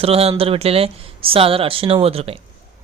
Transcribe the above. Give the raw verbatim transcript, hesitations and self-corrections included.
सर्वसाधारण दर भेटलेले आहे सहा हजार आठशे नव्वद रुपये.